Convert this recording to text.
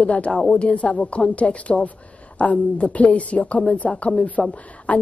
That our audience have a context of the place your comments are coming from. And